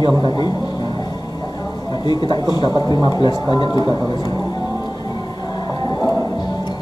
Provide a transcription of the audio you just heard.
Tadi. Nah, tadi kita hitung dapat 15, banyak juga toresnya.